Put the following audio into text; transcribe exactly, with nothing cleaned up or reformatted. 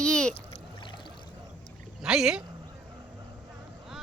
ನಾಯಿ.